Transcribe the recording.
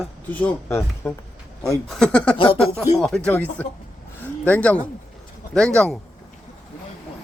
드셔. 네. 아니, 하나 또 없지? 저기 있어. 냉장고. 냉장고.